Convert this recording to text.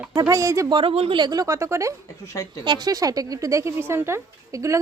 হ্যাঁ ভাই, এই যে বড় ফুলগুলো এগুলো কত করে? 160 টাকা। 160 টাকা। একটু দেখি পিছনটা। এগুলো।